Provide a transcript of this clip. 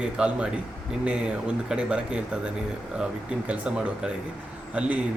ಕಾಲ್ ಮಾಡಿ ನಿನ್ನೆ ಒಂದು ಕಡೆ ಬರಕ್ಕೆ ಹೇಳ್ತಾ ಇದ್ದಾನೆ, ವಿಕ್ಟಿಮ್ ಕೆಲಸ ಮಾಡುವ ಕಡೆಗೆ. ಅಲ್ಲಿ.